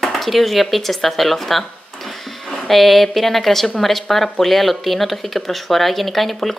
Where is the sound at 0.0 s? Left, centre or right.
Centre.